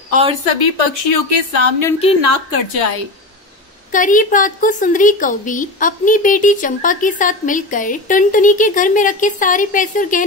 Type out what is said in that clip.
और सभी पक्षियों के सामने उनकी नाक कट जाए। करीब रात को सुंदरी कौवी अपनी बेटी चंपा के साथ मिलकर टुनटुनी के घर में रखे सारे पैसे और गहने।